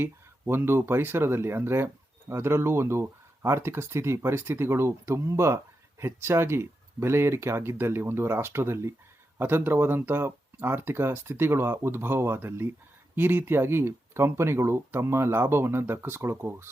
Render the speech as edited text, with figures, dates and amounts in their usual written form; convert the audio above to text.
ಒಂದು ಪರಿಸರದಲ್ಲಿ, ಅಂದರೆ ಅದರಲ್ಲೂ ಒಂದು ಆರ್ಥಿಕ ಸ್ಥಿತಿ ಪರಿಸ್ಥಿತಿಗಳು ತುಂಬ ಹೆಚ್ಚಾಗಿ ಬೆಲೆ ಏರಿಕೆ ಆಗಿದ್ದಲ್ಲಿ, ಒಂದು ರಾಷ್ಟ್ರದಲ್ಲಿ ಅತಂತ್ರವಾದಂಥ ಆರ್ಥಿಕ ಸ್ಥಿತಿಗಳು ಉದ್ಭವವಾದಲ್ಲಿ, ಈ ರೀತಿಯಾಗಿ ಕಂಪನಿಗಳು ತಮ್ಮ ಲಾಭವನ್ನು ದಕ್ಕಿಸ್ಕೊಳ್ಳೋಕೆ.